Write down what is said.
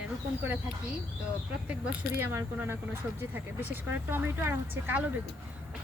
রোপণ করে থাকি। তো প্রত্যেক বছরই আমার কোনো না কোনো সবজি থাকে, বিশেষ করে টমেটো আর হচ্ছে কালো বেগুন।